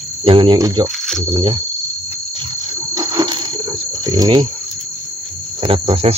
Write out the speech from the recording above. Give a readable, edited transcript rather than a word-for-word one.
Jangan yang hijau teman-teman ya. Nah, seperti ini cara proses.